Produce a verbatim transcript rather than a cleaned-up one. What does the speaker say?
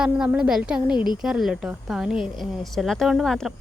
കാരണം നമ്മൾ ബെൽറ്റ് അങ്ങനെ ഇടിക്കാറില്ല കേട്ടോ. അപ്പോൾ അവന് ഇഷ്ടമില്ലാത്തത് കൊണ്ട് മാത്രം.